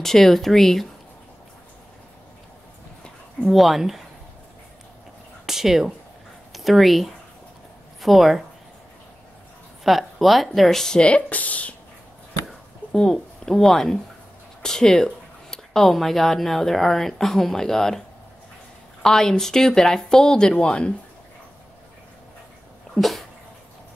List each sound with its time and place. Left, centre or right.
0.0 s speech: centre
3.4 s speech: centre
5.5 s speech: centre
9.8 s speech: centre
11.0 s speech: left
12.9 s speech: centre
19.0 s speech: centre
22.9 s cat: centre